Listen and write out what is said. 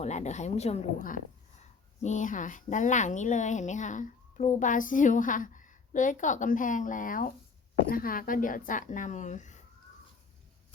แล้วเดี๋ยวให้คุณผู้ชมดูค่ะ นี่ค่ะ ด้านหลังนี้เลยเห็นไหมคะพลูบราซิลค่ะเลื้อยเกาะกำแพงแล้วนะคะ ก็เดี๋ยวจะนำ